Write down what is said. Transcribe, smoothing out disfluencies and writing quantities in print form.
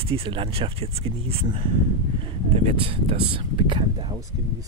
Diese Landschaft jetzt genießen. Da wird das bekannte Hausgemüse.